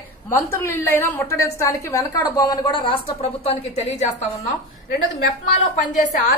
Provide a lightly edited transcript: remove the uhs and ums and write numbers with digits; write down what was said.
మంత్రుల ఇళ్ళైనా ముట్టడించడానికి వెనకాడబోమని కూడా రాష్ట్ర ప్రభుత్వానికి తెలియజేస్తా ఉన్నాం. రెండోది, మెప్మాలో పనిచేసే